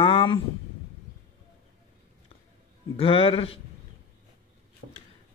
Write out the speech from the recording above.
नाम, घर।